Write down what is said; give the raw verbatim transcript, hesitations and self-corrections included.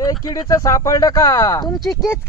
किडीचं सापडलं का? तुमची केच.